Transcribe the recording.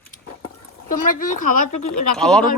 তোমরা যদি খাবার তো কিছু রাখতে।